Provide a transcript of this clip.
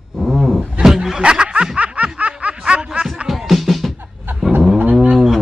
Bring me the